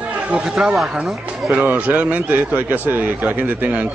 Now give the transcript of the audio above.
Los que trabajan, ¿no? Pero realmente esto hay que hacer que la gente tenga en